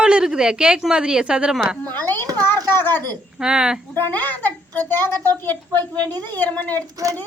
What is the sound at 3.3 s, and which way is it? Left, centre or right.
Speech, centre.